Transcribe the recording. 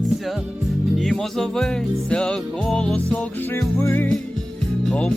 В нім озоветься голосок живий.